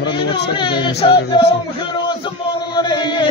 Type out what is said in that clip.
الواتساب.